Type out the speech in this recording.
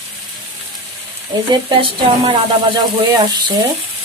এই যে পেঁয়াজটা আমার আদা ভাজা হয়ে আসছে।